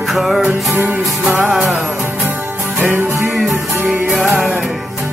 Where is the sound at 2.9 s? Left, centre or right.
Right.